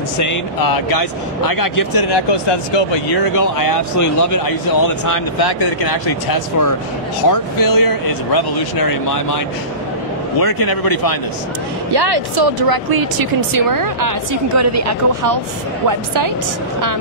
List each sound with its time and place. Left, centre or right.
0.2 s speech: left
3.3 s speech: left
10.4 s speech: left
11.9 s speech: right